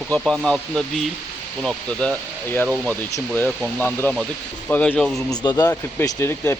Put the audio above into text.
Bu kapağın altında değil. Bu noktada yer olmadığı için buraya konumlandıramadık. Bagaj havuzumuzda da 45 delik.